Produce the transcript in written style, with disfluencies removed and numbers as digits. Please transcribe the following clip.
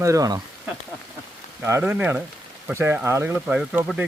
വരുവാണോ? കാട് തന്നെയാണ്, പക്ഷേ ആളുകൾ പ്രൈവറ്റ് പ്രോപ്പർട്ടി.